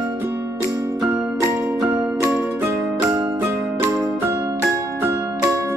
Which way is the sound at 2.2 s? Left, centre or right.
Right.